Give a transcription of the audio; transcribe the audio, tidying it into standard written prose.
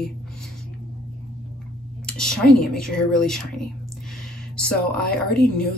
Shiny. It makes your hair really shiny. So I already knew